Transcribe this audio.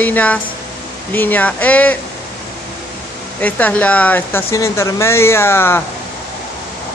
Línea E. Esta es la estación intermedia.